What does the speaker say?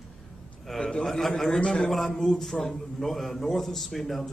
But don't I remember when I moved from north of Sweden down to